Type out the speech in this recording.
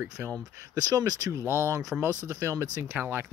Film. This film is too long. For most of the film, it's in kind of like